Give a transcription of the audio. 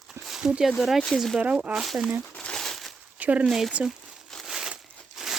Тут я, до речі, збирав афини, чорницю.